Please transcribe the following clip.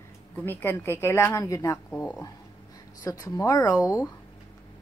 Gumikan kay kailangan yun nako. So tomorrow.